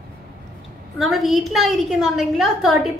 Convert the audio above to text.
നമ്മൾ വീട്ടിലായിരിക്കുന്നുണ്ടെങ്കിൽ 30.